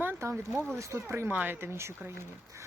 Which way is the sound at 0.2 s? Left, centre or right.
Right.